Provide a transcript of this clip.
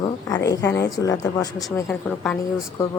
আর এখানে চুলাতে বসানোর সময় এখানে কোনো পানি ইউজ করব।